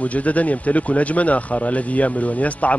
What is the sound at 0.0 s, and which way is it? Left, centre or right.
Speech, left.